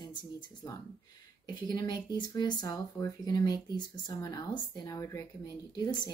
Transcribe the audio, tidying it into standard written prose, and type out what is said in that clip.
Centimeters long. If you're going to make these for yourself or if you're going to make these for someone else, then I would recommend you do the same.